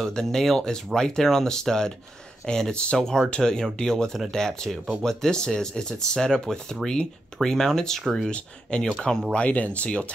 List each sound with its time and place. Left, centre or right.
0.0 s speech: centre
8.3 s speech: centre